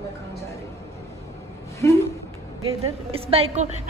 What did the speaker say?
मैं कहाँ जा रही हूँ? इधर इस बाइक को।